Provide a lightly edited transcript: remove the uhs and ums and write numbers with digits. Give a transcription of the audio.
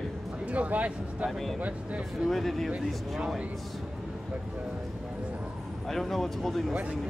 You can go buy some stuff I mean, the fluidity of these joints. But I don't know what's holding this thing.